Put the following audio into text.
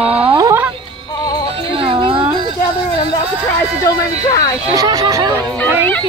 Oh, Andrew, we will get together and I'm about to cry, so don't make me cry. Thank